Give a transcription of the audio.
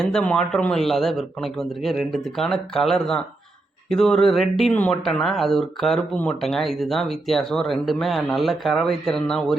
எந்த மாற்றமும் இல்லாத விற்பனைக்கு வந்திருக்கு. ரெண்டுத்துக்கான கலர் தான். இது ஒரு ரெட்டின் மொட்டைனா அது ஒரு கருப்பு மொட்டைங்க. இதுதான் வித்தியாசம். ரெண்டுமே நல்ல கறவை திறன் தான். ஒரு